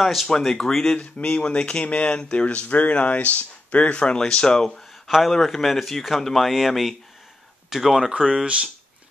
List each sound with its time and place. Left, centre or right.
0.0 s speech: centre